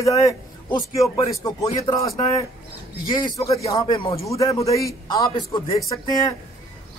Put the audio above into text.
जाए, उसके ऊपर इसको कोई एतराज़ ना है। ये इस वक्त यहाँ पे मौजूद है मुदई, आप इसको देख सकते हैं।